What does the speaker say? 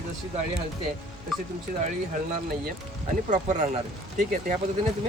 जशी जाळी हलते तशी तुमची जाळी हलणार नाही आहे आणि प्रॉपर राहणार आहे. ठीक आहे, त्या पद्धतीने तुम्ही.